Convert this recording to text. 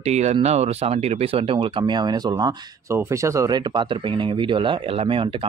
30லேருந்து ஒரு 70 ருபீஸ் வந்துட்டு உங்களுக்கு கம்மியாகும்னு சொல்லலாம். ஸோ ஃபிஷஸ் ஒரு ரேட்டு பார்த்துருப்பீங்க நீங்கள் வீடியோவில் எல்லாமே வந்துட்டு.